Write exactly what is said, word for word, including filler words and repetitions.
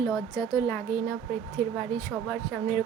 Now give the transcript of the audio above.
লজ্জা তো লাগেই না পৃথ্বীর বাড়ি সবার সামনে।